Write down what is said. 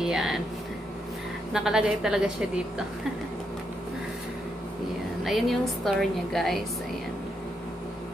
Ayan. Nakalagay talaga siya dito. Ayan. Ayan yung store niya, guys. Ayan.